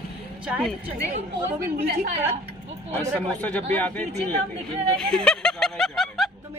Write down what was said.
चाय तो चाहिए और वो भी मीठी कड़क। और समोसे जब भी आते हैं तीन लेते हैं, ज़्यादा ही प्यार है।